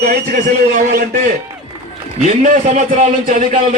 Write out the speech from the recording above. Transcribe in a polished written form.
ఐచ్ఛిక సెలవు కావాలంటే ఎన్నో సంవత్సరాల నుంచి అధికారుల.